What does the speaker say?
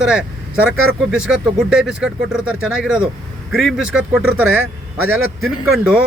ಸರ್ಕಾರಕ್ಕೂ ಬಿಸ್ಕತ್ತು, ಗುಡ್ಡೆ ಬಿಸ್ಕತ್ ಕೊಟ್ಟಿರ್ತಾರೆ, ಚೆನ್ನಾಗಿರೋದು ಕ್ರೀಮ್ ಬಿಸ್ಕತ್ ಕೊಟ್ಟಿರ್ತಾರೆ. ಅದೆಲ್ಲ ತಿನ್ಕೊಂಡು.